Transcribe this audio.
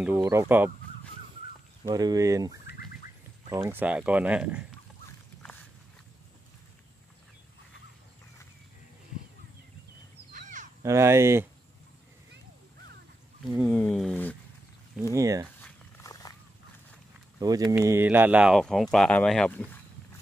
ดูรอบๆบริเวณ ของสระก่อนนะฮะ อะไร นี่ รู้จะมีลาดราวของปลาไหมครับ